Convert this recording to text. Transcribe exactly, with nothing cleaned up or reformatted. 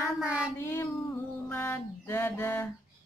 Amadim mumaddadah.